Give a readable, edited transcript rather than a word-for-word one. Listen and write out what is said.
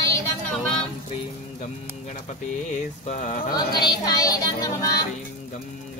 ఓం శ్రీం గం గణపతే స్వాహ. ఓం శ్రీం గం.